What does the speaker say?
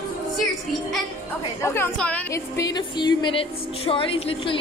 Seriously, and okay. Okay, I'm sorry. It's been a few minutes. Charlie's literally